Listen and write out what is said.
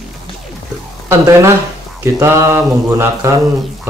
Antena kita menggunakan